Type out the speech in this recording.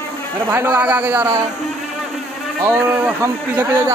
मेरे भाई लोग आगे आगे जा रहा है और हम पीछे पीछे जा।